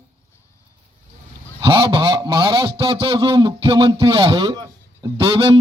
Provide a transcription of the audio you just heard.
हा महाराष्ट्राचा जो मुख्यमंत्री आहे देवेंद्र.